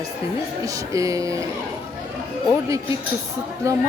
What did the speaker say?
Oradaki kısıtlama.